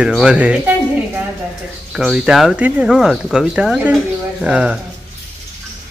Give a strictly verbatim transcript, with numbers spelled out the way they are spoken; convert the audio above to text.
વરે કવિતા આવતી ને, શું આવતું? કવિતા આવતી ને? હા.